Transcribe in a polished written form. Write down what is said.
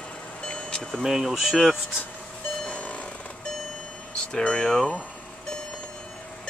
Get the manual shift, stereo.